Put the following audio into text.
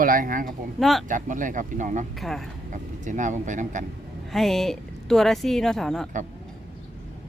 หลายหางครับผม เนาะ จัดหมดเลยครับพี่น้องเนาะ ค่ะ ครับพิจารณาเบิ่งไปน้ำกัน ให้ตัวละซี่เนาะเถาเนาะ ครับ